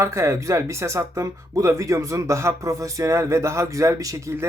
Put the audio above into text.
Arkaya güzel bir ses attım. Bu da videomuzun daha profesyonel ve daha güzel bir şekilde.